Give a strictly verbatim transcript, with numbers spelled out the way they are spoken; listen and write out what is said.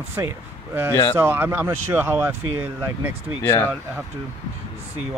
Fit, uh, Yeah. so I'm, I'm not sure how I feel like next week. Yeah. So I'll have to see.